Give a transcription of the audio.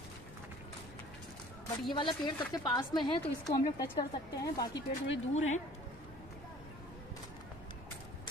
But ये वाला पेड़ सबसे पास में है तो इसको हम लोग टच कर सकते हैं, बाकी पेड़ थोड़े दूर हैं।